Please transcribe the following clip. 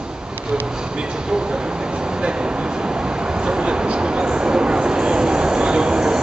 Hogy még csak dolgok előtt, legyen víz, csak ugye puskon nagyon.